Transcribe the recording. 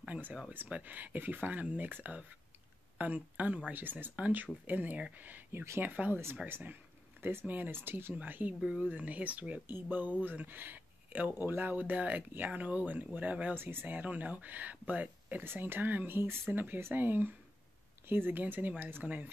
I'm gonna say always, but if you find a mix of unrighteousness, untruth in there, you can't follow this person. This man is teaching about Hebrews and the history of Igbos and Olaudah Equiano and whatever else he's saying. I don't know. But at the same time, he's sitting up here saying he's against anybody that's going to